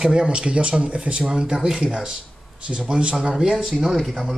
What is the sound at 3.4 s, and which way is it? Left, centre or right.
Speech, centre.